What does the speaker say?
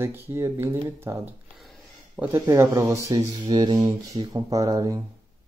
Aqui é bem limitado. Vou até pegar para vocês verem aqui, compararem.